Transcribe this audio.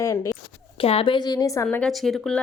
అండి. క్యాబేజీని సన్నగా చీరుకుల్లా.